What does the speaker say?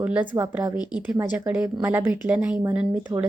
वापरावे. इथे माझ्याकडे मला भेटलं नाही म्हणून मी थोडं.